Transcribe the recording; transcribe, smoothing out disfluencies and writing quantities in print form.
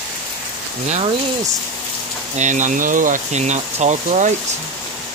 And there it is. And I know I cannot talk right.